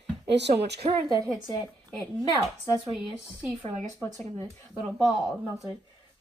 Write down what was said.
There's so much current that hits it, it melts. That's what you see for like a split second, the little ball melted.